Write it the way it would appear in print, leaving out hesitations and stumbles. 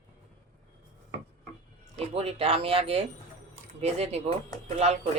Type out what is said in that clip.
এই বড়িটা আমি আগে ভেজে নিব একটু লাল করে।